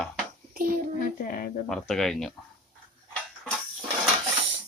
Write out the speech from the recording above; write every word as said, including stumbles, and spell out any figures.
മറ്റേ ഇത്. വറുത്ത് കഴിഞ്ഞു.